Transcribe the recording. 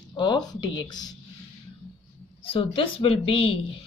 of dx. So this will be